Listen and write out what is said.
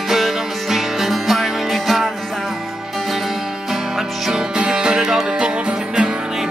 Word on the street that the fire in your heart is out. I'm sure you've heard it all before, but you never really.